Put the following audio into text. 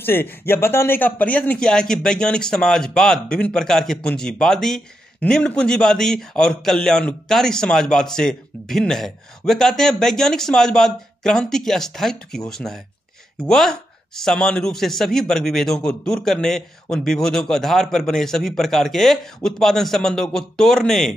से यह बताने का प्रयत्न किया है कि वैज्ञानिक समाजवाद विभिन्न प्रकार के पूंजीवादी, निम्न पूंजीवादी और कल्याणकारी समाजवाद से भिन्न है। वे कहते हैं वैज्ञानिक समाजवाद क्रांति के स्थायित्व की घोषणा है। वह सामान्य रूप से सभी वर्ग विभेदों को दूर करने, उन विभेदों के आधार पर बने सभी प्रकार के उत्पादन संबंधों को तोड़ने।